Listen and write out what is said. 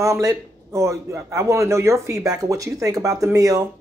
Omelet, or I want to know your feedback of what you think about the meal.